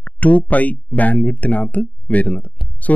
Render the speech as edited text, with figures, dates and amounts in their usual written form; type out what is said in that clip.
2 pi ബാൻഡ്വിഡ്ത്തിനകത്ത് വരുന്നത്. So